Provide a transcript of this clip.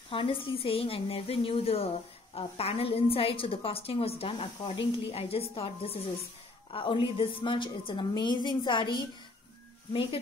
Honestly saying, I never knew the panel inside, so the costing was done accordingly. I just thought this is only this much. It's an amazing saree. Make it.